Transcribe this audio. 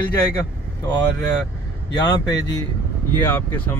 मिल जाएगा। और यहाँ पे जी ये आपके सामने।